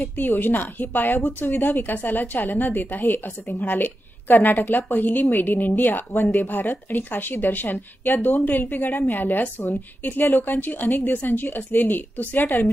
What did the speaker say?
शक्ती योजना ही पायाभूत सुविधा विकासाला चालना देत आहे, असं ते म्हणाले. कर्नाटकला पहिली made in India Vande Bharat आणि काशी दर्शन या दोन रेल्वेगाड्या मिळाल्या असून इथल्या लोकांची अनेक दिवसांची असलेली दुसऱ्या.